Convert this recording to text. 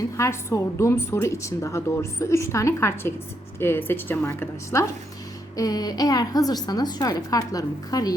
Her sorduğum soru için daha doğrusu 3 tane kart seçeceğim arkadaşlar. Eğer hazırsanız şöyle kartlarımı karayım.